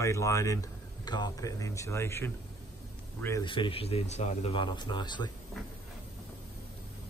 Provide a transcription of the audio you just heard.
Suede lining, the carpet and the insulation really finishes the inside of the van off nicely.